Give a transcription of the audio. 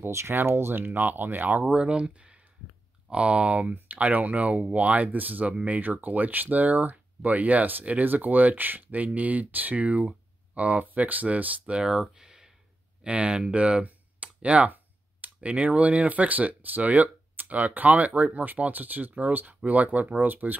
People's channels and not on the algorithm. I don't know why this is a major glitch there, but yes, it is a glitch. They need to fix this there. And yeah, they really need to fix it. So, yep. Comment, rate, more sponsors to Rose. We like Rose. Please.